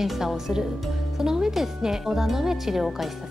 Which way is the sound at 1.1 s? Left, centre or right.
Centre.